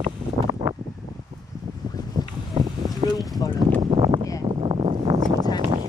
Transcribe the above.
There's room for them. Yeah. Sometimes.